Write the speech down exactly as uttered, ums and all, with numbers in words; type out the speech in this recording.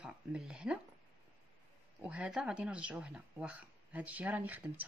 من لهنا، وهذا غادي نرجعو هنا. واخا هاد الجهة راني خدمتها.